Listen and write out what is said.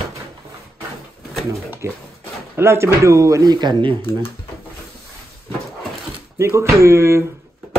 เนาะเก็บแล้วเราจะมาดูอันนี้กันเนี่ยเห็นไหม นี่ก็คือ